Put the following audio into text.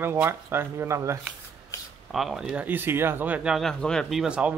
Đóng gói đây, Mi Band 5 rồi đây. Đó, các bạn nhìn nhá, y xì nhá, giống hệt nhau nhá, giống hệt Mi Band 6.